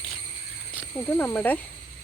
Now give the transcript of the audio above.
ഇത് നമ്മുടെ